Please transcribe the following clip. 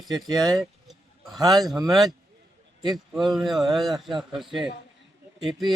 છે ત્યારે હાલ હમણાં જ 1 કરોડ 2.5 લાખના ખર્ચે એપી.